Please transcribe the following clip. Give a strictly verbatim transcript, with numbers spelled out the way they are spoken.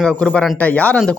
குருபரன்ட்ட. யார் அந்த?